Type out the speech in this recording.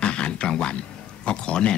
อาหารกลางวันก็ขอแนะ